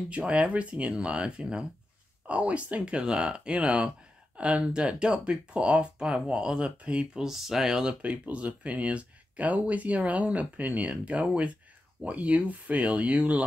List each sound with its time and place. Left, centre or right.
0.1 s speech: right
6.8 s speech: right
7.2 s speech: centre; by 13.4 s right